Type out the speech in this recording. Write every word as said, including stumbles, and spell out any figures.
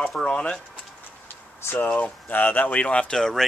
On it, so uh, that way you don't have to